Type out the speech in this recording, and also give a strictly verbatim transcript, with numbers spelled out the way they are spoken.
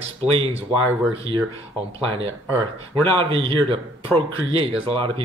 Explains why we're here on planet Earth. We're not even here to procreate, as a lot of people.